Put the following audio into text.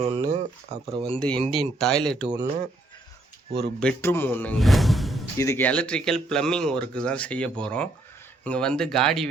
ஒன்று, அப்புறம் வந்து இந்தியன் டாய்லெட் ஒன்று, ஒரு பெட்ரூம் ஒன்றுங்க. இதுக்கு electrical plumbing work தான் செய்ய போகிறோம். இங்கே வந்து காடி.